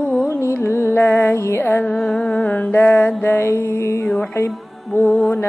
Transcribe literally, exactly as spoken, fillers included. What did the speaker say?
الله أندادا يحبونهم.